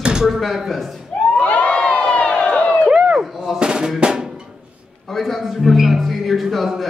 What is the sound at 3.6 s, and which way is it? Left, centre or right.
Drum, centre.